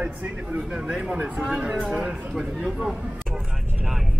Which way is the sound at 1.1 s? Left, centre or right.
Right.